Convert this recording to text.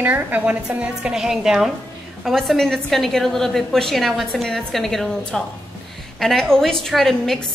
I wanted something that's gonna hang down. I want something that's gonna get a little bit bushy, and I want something that's gonna get a little tall. And I always try to mix.